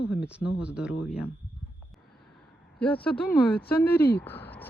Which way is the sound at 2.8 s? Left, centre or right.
Centre.